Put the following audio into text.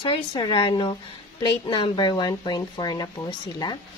Sir Serrano, plate number 1.4 na po sila.